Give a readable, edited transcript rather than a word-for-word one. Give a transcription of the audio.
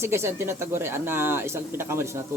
Kasi guys, ang tinatagurian na isang pinakamabilis na.